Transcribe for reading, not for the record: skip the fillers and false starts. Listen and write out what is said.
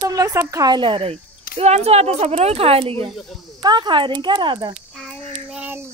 तुम लोग सब खाए ले रही। ये अंशु आते सब रोई खाए लिए। का खाए रही क्या राधा?